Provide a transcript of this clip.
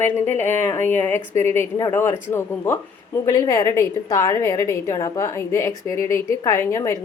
മരുന്നിൻ്റെ എക്സ്പയറി ഡേറ്റിൻ്റെ അവിടെ ഉരച്ച് നോക്കുമ്പോൾ മുകളിൽ വേറെ ഡേറ്റും താഴെ വേറെ ഡേറ്റുമാണ്. അപ്പോൾ ഇത് എക്സ്പയറി ഡേറ്റ് കഴിഞ്ഞ മരുന്ന്.